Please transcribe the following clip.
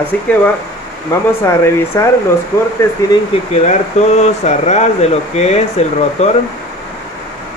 Así que vamos a revisar, los cortes tienen que quedar todos a ras de lo que es el rotor.